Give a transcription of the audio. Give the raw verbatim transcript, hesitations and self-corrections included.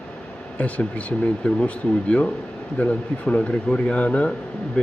È semplicemente uno studio dell'antifona gregoriana.